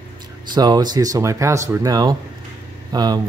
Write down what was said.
So let's see, so my password now.